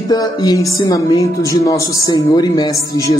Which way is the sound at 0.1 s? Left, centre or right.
Centre.